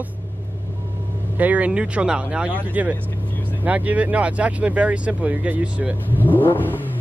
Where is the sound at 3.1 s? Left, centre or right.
Left.